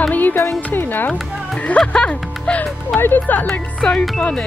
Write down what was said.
Are you going too now? Why does that look so funny?